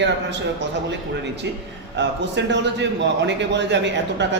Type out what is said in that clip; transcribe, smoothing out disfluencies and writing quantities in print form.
আপনার সাথে কথা বলে করে নিচ্ছি। কোশ্চেনটা হলো যে অনেকে বলে যে আমি এত টাকা।